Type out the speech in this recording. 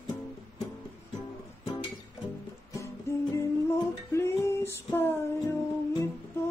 Dinggin mo please payong ito.